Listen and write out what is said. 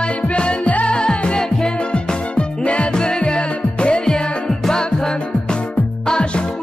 Belek eken, näzirgäp gelýän bakan. Aşyk.